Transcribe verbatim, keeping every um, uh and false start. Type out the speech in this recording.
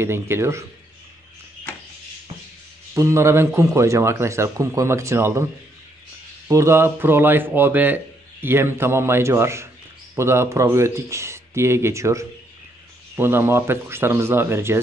Denk geliyor. Bunlara ben kum koyacağım arkadaşlar. Kum koymak için aldım. Burada ProLife O B yem tamamlayıcı var. Bu da probiyotik diye geçiyor. Bunu da muhabbet kuşlarımıza vereceğiz.